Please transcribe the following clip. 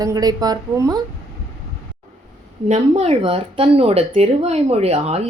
பார்ப்போமா? நம்மாழ்வார் தன்னோட திருவாய்மொழி.